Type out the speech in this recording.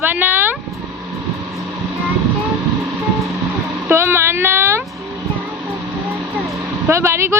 বাবার নাম? তোমার মার নাম? তোমার বাড়ি?